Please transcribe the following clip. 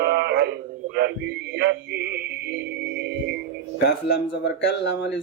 Calf লাম জবর কাল, লাম আলিফ।